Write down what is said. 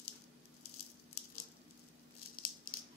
(no speech)